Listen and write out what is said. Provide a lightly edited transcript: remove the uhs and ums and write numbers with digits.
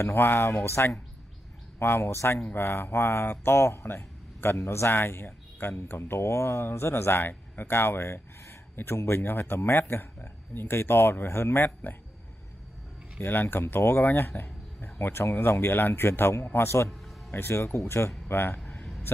Hoa màu xanh, hoa màu xanh và hoa to này, cần nó dài, cần Cẩm Tố rất là dài, nó cao về trung bình nó phải tầm mét cơ, những cây to phải hơn mét này. Địa lan Cẩm Tố các bác nhé. Này, một trong những dòng địa lan truyền thống hoa xuân ngày xưa các cụ chơi và.